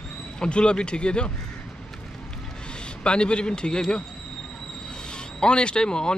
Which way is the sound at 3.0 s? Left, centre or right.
Left.